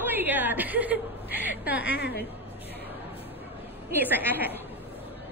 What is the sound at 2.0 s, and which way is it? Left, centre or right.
Speech, left.